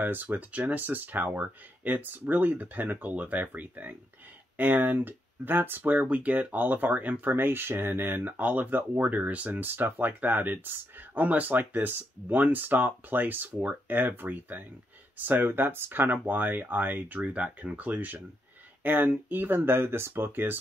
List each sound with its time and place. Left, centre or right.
0.0 s speech: right